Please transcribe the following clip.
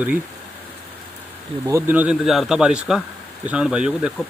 ये बहुत दिनों से इंतजार था बारिश का किसान भाइयों को। देखो।